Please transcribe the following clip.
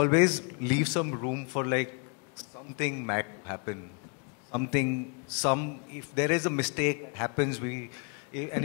Always leave some room for like something might happen. If there is a mistake happens, and